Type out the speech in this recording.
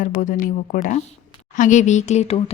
ಇರ್ಬೋದು ನೀವು ಕೂಡ. ಹಾಗೆ ವೀಕ್ಲಿ 2.